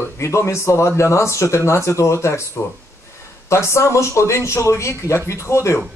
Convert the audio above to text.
Відомі слова для нас з 14-го тексту. Так само ж один чоловік, як відходив.